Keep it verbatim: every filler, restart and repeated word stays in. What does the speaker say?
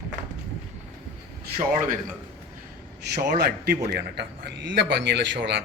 Shawl വരുന്നത്. Shawl അടിപൊളിയാണ് കേട്ടോ. നല്ല ഭംഗിയുള്ള ഷോളാണ്.